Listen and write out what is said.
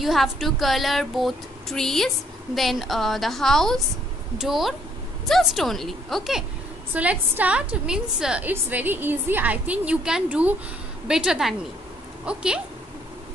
You have to color both trees, then the house, door, just only. Okay, so let's start. Means it's very easy. I think you can do better than me. Okay.